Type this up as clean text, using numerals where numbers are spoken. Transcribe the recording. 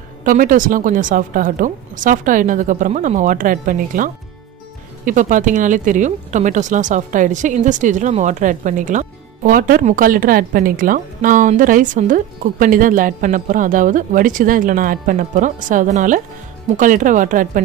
டொமேட்டோஸ்லாம் கொஞ்சம் சாஃப்ட் ஆகட்டும். சாஃப்ட் ஆகினதுக்கப்புறமா நம்ம வாட்டர் ஆட் பண்ணிக்கலாம். இப்போ பார்த்தீங்கனாலே தெரியும் டொமேட்டோஸ்லாம் சாஃப்ட் ஆகிடுச்சு. இந்த ஸ்டேஜில் நம்ம வாட்டர் ஆட் பண்ணிக்கலாம். Water 3/4 litre add பண்ணிக்கலாம். நான் வந்து ரைஸ் வந்து குக் பண்ணி தான் இதில் ஆட் பண்ண போகிறோம். அதாவது வடித்து தான் இதில் நான் ஆட் பண்ண போகிறோம். ஸோ அதனால் 3/4 litre water add பண்ணி.